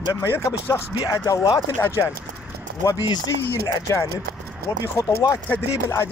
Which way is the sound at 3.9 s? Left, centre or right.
Left.